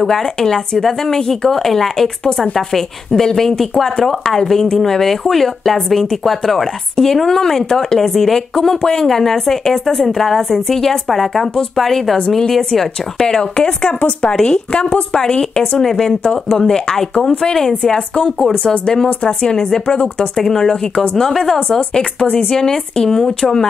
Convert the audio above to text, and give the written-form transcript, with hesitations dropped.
Lugar en la Ciudad de México en la Expo Santa Fe, del 24 al 29 de julio, las 24 horas. Y en un momento les diré cómo pueden ganarse estas entradas sencillas para Campus Party 2018. Pero, ¿qué es Campus Party? Campus Party es un evento donde hay conferencias, concursos, demostraciones de productos tecnológicos novedosos, exposiciones y mucho más.